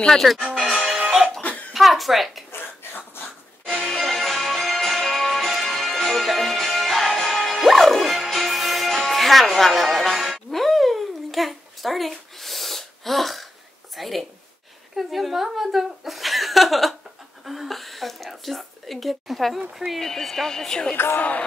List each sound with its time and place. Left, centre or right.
0.0 s speech: centre
1.7 s a woman's voice: centre
2.5 s a sound: left
3.6 s music: centre
13.9 s a sound: centre
15.0 s chuckle: centre
17.5 s throat clearing: centre
20.0 s a woman's voice: centre
20.9 s speech: left
21.2 s music: left